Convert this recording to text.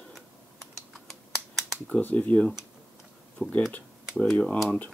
Because if you forget where you aren't